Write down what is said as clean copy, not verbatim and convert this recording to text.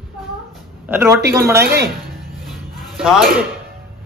अरे रोटी कौन बनाएगा? छाछ।